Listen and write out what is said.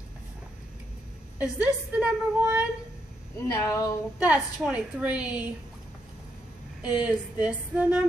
Is this the number 1? No. That's 23. Is this the number?